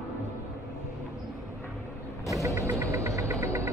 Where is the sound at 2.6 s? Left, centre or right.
Right.